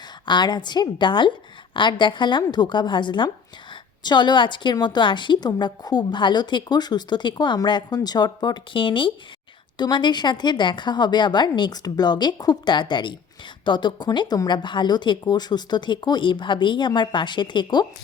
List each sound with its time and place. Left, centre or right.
0.3 s a woman's voice: left
4.0 s a woman's voice: left
9.7 s a woman's voice: left